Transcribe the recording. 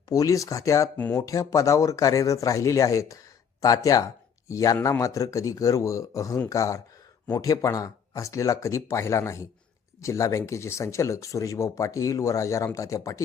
Police खात्यात मोठ्या पदावर कार्यरत राहिलेले आहेत. तात्या यांना मात्र कधी गर्व, अहंकार, मोठेपणा असलेला कधी पाहिला नाही. जिल्हा बँकेचे संचालक सुरेशभाऊ पाटील व राजाराम तात्या पाटील.